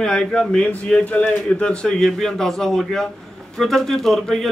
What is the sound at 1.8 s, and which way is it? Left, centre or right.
A man's voice, centre.